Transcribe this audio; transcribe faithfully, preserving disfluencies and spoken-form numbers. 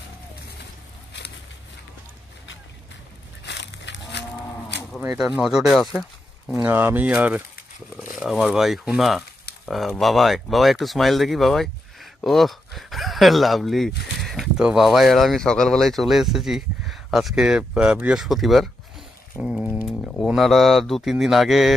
প্রথমে এটা নজরে আসে, আমি আর আমার ভাই হুনা, বাবাই, বাবাই একটু স্মাইল দেখি বাবাই, ও লাভলি। তো বাবাই আর আমি সকালবেলায় চলে এসেছি। আজকে বৃহস্পতিবার। ওনারা দু তিন দিন আগে।